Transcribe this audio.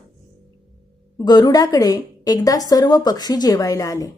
गरुडाकडे एकदा सर्व पक्षी जेवायला आले.